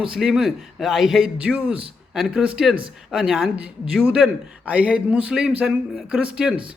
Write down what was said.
Muslim, I hate Jews and Christians. ഞാൻ ജൂതൻ, I hate Muslims and Christians.